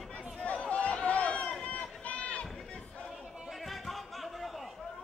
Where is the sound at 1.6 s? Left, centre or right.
Left.